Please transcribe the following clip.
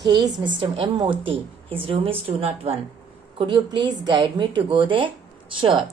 He is Mr. M. Murthy. His room is 201. Could you please guide me to go there? Sure.